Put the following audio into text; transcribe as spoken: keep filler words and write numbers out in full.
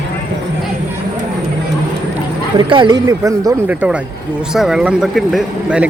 ഒരു കളിയുണ്ട് ഇപ്പം, എന്തോ ഉണ്ട് കേട്ടോ ഇവിടെ. ജ്യൂസാ വെള്ളം എന്തൊക്കെ ഉണ്ട് എന്തായാലും.